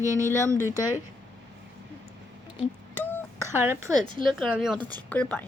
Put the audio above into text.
নিলাম দুইটাই। একটু খারাপ হয়েছিল কারণ আমি অত ঠিক করে পারি।